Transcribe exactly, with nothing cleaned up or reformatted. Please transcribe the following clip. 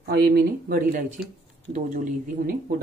और ये मैंने बड़ी इलायची दो जो ली थी हमने वो।